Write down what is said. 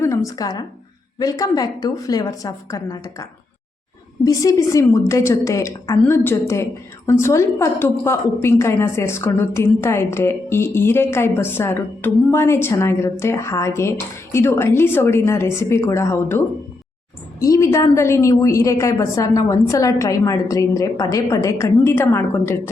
ನಮಸ್ಕಾರ, welcome back to Flavours of Karnataka. ಬಿಸಿ ಬಿಸಿ ಮುದ್ದೆ ಜೊತೆ, ಅನ್ನದ ಜೊತೆ ಒಂದು ಸ್ವಲ್ಪ ತುಪ್ಪ, ಉಪ್ಪಿನಕಾಯಿನ ಸೇರಿಸ್ಕೊಂಡು ತಿಂತಾ ಇದ್ದರೆ ಈ ಹೀರೆಕಾಯಿ ಬಸ್ಸಾರು ತುಂಬಾ ಚೆನ್ನಾಗಿರುತ್ತೆ. ಹಾಗೆ ಇದು ಹಳ್ಳಿ ಸೊಗಡಿನ ರೆಸಿಪಿ ಕೂಡ ಹೌದು. ಈ ವಿಧಾನದಲ್ಲಿ ನೀವು ಹೀರೆಕಾಯಿ ಬಸ್ಸಾರನ್ನ ಒಂದ್ಸಲ ಟ್ರೈ ಮಾಡಿದ್ರಿ ಅಂದರೆ ಪದೇ ಪದೇ ಖಂಡಿತ ಮಾಡ್ಕೊತಿರ್ತೀರ.